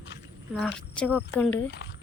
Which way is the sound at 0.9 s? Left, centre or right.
Centre.